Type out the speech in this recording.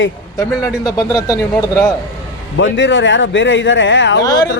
ತಮಿಳ್ನಾಡಿಂದ ಬಂದ್ರಂತ ನೀವು ನೋಡಿದ್ರ? ಬಂದಿರೋರು ಯಾರೋ ಬೇರೆ ಇದಾರೆ ಅವ್ರ.